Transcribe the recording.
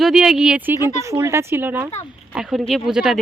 পুজো দিয়ে গিয়েছি কিন্তু ফুলটা ছিল না, এখন গিয়ে পুজোটা।